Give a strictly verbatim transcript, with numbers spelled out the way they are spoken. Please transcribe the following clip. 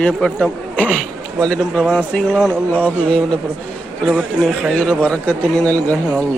പ്രിയപ്പെട്ട പലരും പ്രവാസികളാണ്. അള്ളാഹുവേ, കുടുംബത്തിന് ഖൈറ് ബറക്കത്തിന് നൽകണേ.